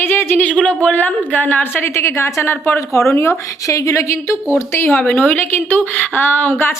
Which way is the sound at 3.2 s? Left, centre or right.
Left.